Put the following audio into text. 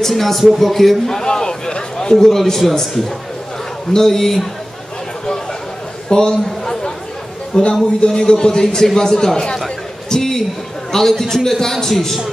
Dziewczyna z chłopakiem u góroli śląskich. No i ona mówi do niego po tej kiełbasy tak: ty, ale ty ciule tańczysz.